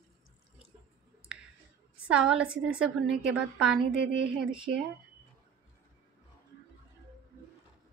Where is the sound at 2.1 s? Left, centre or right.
Centre.